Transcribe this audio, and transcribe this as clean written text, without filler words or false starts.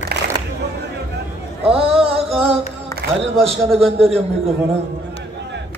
Ah, ah. Halil Başkan'a gönderiyorum mikrofonu.